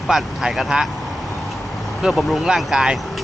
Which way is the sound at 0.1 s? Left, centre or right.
Centre.